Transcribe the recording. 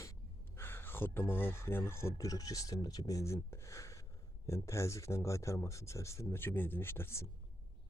Xodlamağa, yəni xodlayırıq ki, sistemdəki benzin, yəni təzyiqlə qaytarmasın, sistemdəki benzini işlətsin.